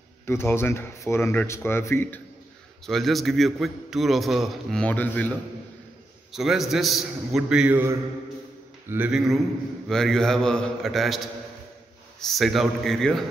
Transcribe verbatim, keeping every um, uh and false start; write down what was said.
two thousand four hundred square feet. So I'll just give you a quick tour of a model villa. So guys, this would be your living room where you have a attached sit out area.